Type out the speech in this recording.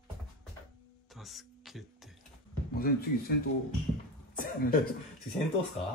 助けて。ません、次先頭。先頭っすか？